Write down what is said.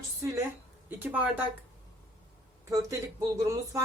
Ölçüsüyle 2 bardak köftelik bulgurumuz var.